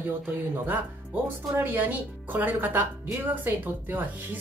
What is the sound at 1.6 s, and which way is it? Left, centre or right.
A woman's voice, right.